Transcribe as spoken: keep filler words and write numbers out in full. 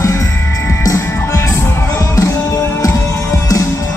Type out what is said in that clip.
Beso rojo.